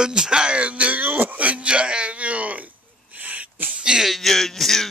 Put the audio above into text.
Giant nigga, giant nigga. Yeah.